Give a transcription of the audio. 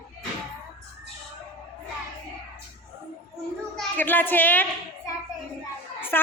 કેટલા છે?